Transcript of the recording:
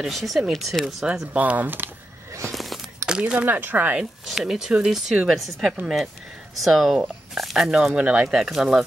She sent me two, so that's bomb. These I've not tried. She sent me two of these too, but it says peppermint. So I know I'm going to like that because I love